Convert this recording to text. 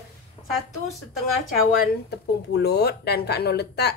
1.5 cawan tepung pulut dan Kak Noh letak.